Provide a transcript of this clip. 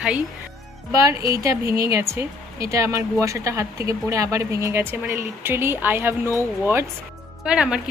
খাই। আবার এইটা ভেঙে গেছে, এটা আমার গুয়াশাটা হাত থেকে পড়ে আবার ভেঙে গেছে। মানে literally I have no words. এবার আমার।